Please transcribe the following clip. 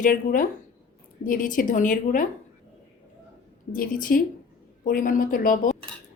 জিরের গুঁড়া, দিয়ে দিচ্ছি ধনিয়ার গুঁড়া, দিয়ে দিচ্ছি পরিমাণ মতো লবণ।